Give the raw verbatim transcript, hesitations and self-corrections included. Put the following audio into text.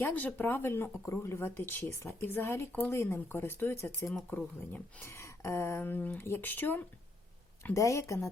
Як же правильно округлювати числа? І взагалі, коли ним користуються цим округленням? Ем, якщо деяке